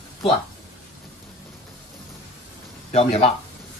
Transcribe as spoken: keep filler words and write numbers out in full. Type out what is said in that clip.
蒜、小米辣。